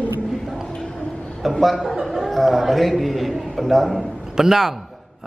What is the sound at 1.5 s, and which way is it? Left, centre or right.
A man's voice, centre.